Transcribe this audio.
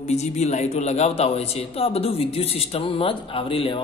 બીજી બી લાઇટો લગાવતા હોય છે, તો આ બધું વિદ્યુત સિસ્ટમમાં જ આવરી લેવામાં.